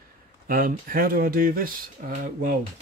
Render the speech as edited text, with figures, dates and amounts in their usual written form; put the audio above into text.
How do I do this? Well,